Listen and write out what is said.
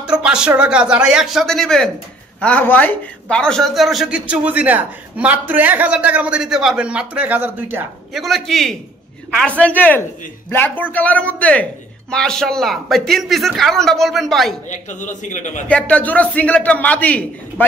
মাত্র 500 টাকা। যারা একসাথে নেবেন, হ্যাঁ ভাই, 1200 1300 কিচ্ছু বুঝি না, মাত্র 1000 টাকার মধ্যে নিতে পারবেন, মাত্র 1000 দুইটা। এগুলো কি archangel black gold কালারের মধ্যে? মাশাআল্লাহ ভাই, তিন পিসের কারণটা বলবেন ভাই। একটা জোড়া সিঙ্গেল একটা মাদি। একটা জোড়া সিঙ্গেল একটা মাদি। ভাই।